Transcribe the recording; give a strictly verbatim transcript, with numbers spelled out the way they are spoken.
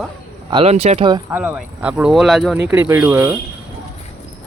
હાલો ને શેઠ હવે. હાલો ભાઈ. આપણું ઓલા જો નીકળી પડ્યું હવે.